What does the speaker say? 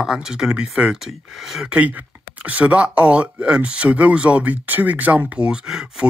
Answer is going to be 30. Okay, so those are the two examples for